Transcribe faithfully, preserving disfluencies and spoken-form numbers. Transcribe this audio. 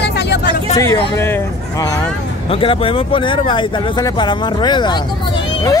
Sí, hombre. Ajá. Aunque la podemos poner, va, y tal vez sale para más ruedas.